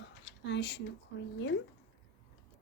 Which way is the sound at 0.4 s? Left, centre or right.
Left.